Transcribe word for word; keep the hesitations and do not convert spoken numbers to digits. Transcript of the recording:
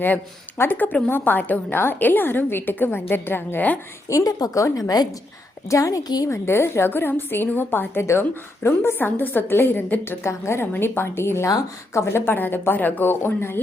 அதுக்கப்புறமா பார்த்தோம்னா எல்லாரும் வீட்டுக்கு வந்துடுறாங்க. இந்த பக்கம் நம்ம ஜானகி வந்து ரகுராம் சீனுவை பார்த்ததும் ரொம்ப சந்தோஷத்துல இருந்துட்டு இருக்காங்க. ரமணி பாட்டியெல்லாம், கவலைப்படாதப்பா ரகு, உன் நல்ல.